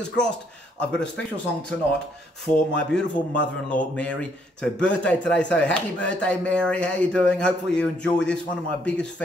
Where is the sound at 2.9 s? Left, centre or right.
Centre.